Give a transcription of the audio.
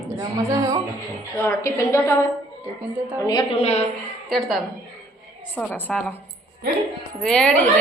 મજા આવે હો. ટિફિન દેતા હોય. ટિફિન દેતા. અને એટલું ને તેડતા આવે. સરસ, હાલો. રેડી. રેડી.